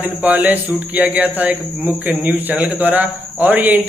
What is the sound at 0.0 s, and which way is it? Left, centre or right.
A man's voice, right.